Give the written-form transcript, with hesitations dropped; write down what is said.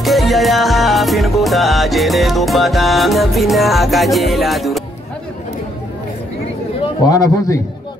Kiyya yaa fin kutaa jedhee dubbata. Nabinaa qajeelaa dura. Wanafunzi.